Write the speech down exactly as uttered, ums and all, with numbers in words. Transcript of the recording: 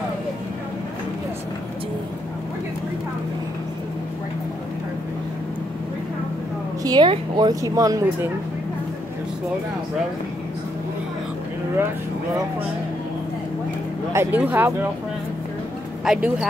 Here or keep on moving? Just slow down, brother. You in a rush? Girlfriend? I do have. Girlfriend? I do have.